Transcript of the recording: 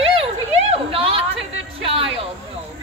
To you. Not to the child.